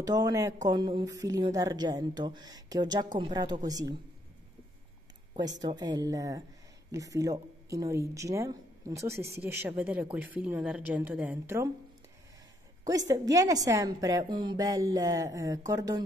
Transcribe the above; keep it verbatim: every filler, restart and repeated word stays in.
Cotone con un filino d'argento che ho già comprato così. Questo è il, il filo in origine, non so se si riesce a vedere quel filino d'argento dentro. Questo viene sempre un bel eh, cordoncino.